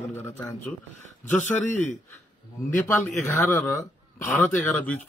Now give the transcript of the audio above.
गर्न चाहन्छु, जसरी नेपाल 11 र भारत 11 बीच।